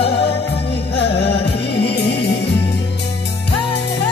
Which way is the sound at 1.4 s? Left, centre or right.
Left.